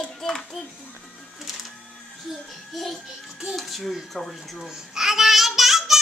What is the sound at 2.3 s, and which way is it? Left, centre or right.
A child's voice, centre.